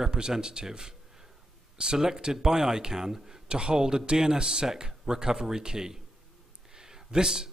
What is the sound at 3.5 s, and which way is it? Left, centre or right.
A man's voice, right.